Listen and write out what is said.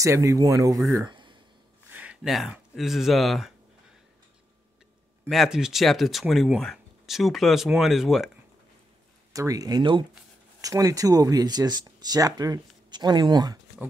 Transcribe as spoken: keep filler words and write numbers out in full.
seventy-one over here. Now, this is uh Matthew chapter twenty-one. two plus one is what? three. Ain't no twenty-two over here. It's just chapter twenty-one.